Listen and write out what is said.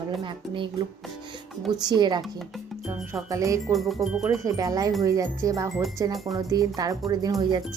ভাবলাম এখন এইগুলো গুছিয়ে রাখি, কারণ সকালে করবো করবো করে সে বেলায় হয়ে যাচ্ছে বা হচ্ছে না কোনো দিন, তারপরের দিন হয়ে যাচ্ছে।